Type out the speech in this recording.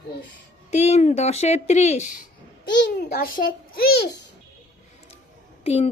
3 দশে 30। 3 দশে 30। 3।